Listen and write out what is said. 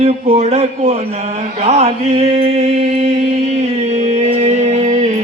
Code कोण गाली.